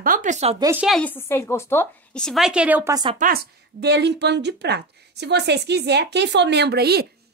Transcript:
Bom, pessoal, deixem aí se vocês gostou. E se vai querer o passo a passo, dê limpando de prato. Se vocês quiserem, quem for membro aí,